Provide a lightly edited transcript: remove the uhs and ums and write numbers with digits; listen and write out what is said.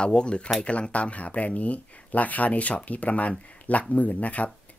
าวกหรือใครกำลังตามหาแบรนด์นี้ ราคาในช็อปนี้ประมาณหลักหมื่นนะครับ